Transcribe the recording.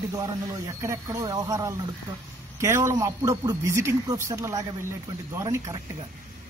ధోరణిలో ఎక్కడెక్కడో వ్యవహారాలు నడుపుతూ కేవలం అప్పుడప్పుడు విజిటింగ్ ప్రొఫెసర్ల లాగా వెళ్ళేటువంటి ధోరణి కరెక్ట్ కాదు.